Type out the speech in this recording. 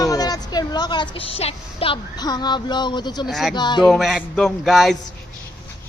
আমাদের আজকের ব্লগ, আর আজকে শ্যাটটা ভাঙা ব্লগ হতে চলেছে। একদম একদম গাইস।